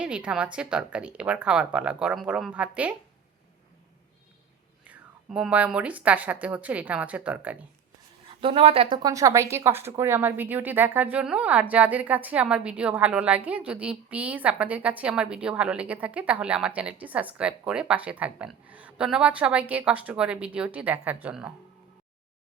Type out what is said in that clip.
রিঠা মাছের তরকারি। এবার খাওয়ার পালা। গরম গরম ভাতে বোম্বাই মরিচ, তার সাথে হচ্ছে রিঠা মাছের তরকারি। ধন্যবাদ এতক্ষণ সবাইকে কষ্ট করে আমার ভিডিওটি দেখার জন্য। আর যাদের কাছে আমার ভিডিও ভালো লাগে, যদি প্লিজ আপনাদের কাছে আমার ভিডিও ভালো লেগে থাকে তাহলে আমার চ্যানেলটি সাবস্ক্রাইব করে পাশে থাকবেন। ধন্যবাদ সবাইকে কষ্ট করে ভিডিওটি দেখার জন্য।